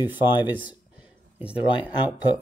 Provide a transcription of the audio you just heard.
5 is the right output.